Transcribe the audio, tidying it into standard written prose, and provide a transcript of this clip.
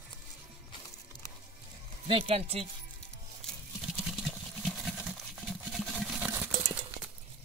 Vacancy.